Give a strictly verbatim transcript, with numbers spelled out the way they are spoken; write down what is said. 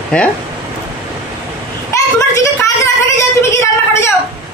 হ্যাঁ। এই তোমার যদি কাজ না থাকে, যাও তুমি কি রান্না করে যাও।